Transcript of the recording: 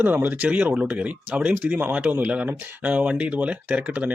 നമ്മളൊരു ചെറിയ റോഡിലോട്ട് കയറി. അവിടെയും സ്ഥിതി മാറ്റമൊന്നുമില്ല. കാരണം വണ്ടി ഇതുപോലെ തിരക്കിട്ട് തന്നെ.